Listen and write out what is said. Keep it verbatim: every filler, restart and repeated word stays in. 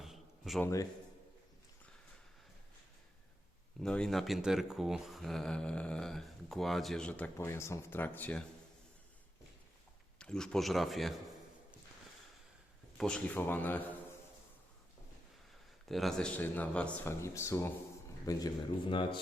Żony. No i na pięterku e, gładzie, że tak powiem, są w trakcie. Już po żrafie. Poszlifowane. Teraz jeszcze jedna warstwa gipsu. Będziemy równać.